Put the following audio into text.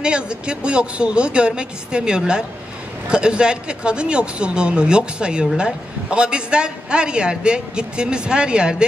Ne yazık ki bu yoksulluğu görmek istemiyorlar. Özellikle kadın yoksulluğunu yok sayıyorlar. Ama bizler her yerde, gittiğimiz her yerde.